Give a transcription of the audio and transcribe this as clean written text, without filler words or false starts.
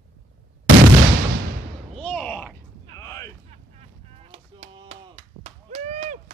Lord! Nice! Awesome! Woo!